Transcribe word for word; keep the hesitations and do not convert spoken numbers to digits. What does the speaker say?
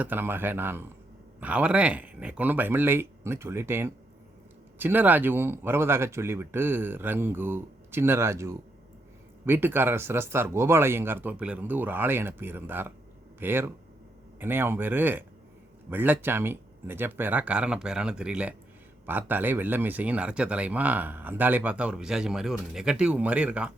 தனமாக நான் நான் வர்றேன், எனக்கு ஒன்றும் பயமில்லைன்னு சொல்லிட்டேன். சின்னராஜுவும் வருவதாக சொல்லிவிட்டு ரங்கு சின்னராஜு வீட்டுக்காரர் சிரஸ்தார் கோபால ஐயங்கார் தோப்பிலிருந்து ஒரு ஆளை அனுப்பியிருந்தார். பேர் என்ன அவன் பேர்? வெள்ளச்சாமி. நிஜப்பேரா காரண பேரான்னு தெரியல. பார்த்தாலே வெள்ளை மீசையும் நரைச்ச தலையுமா அந்த ஆளை பார்த்தா ஒரு விசாசி மாதிரி ஒரு நெகட்டிவ் மாதிரி இருக்கான்.